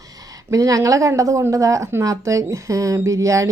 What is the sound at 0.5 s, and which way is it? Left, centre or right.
Speech, right.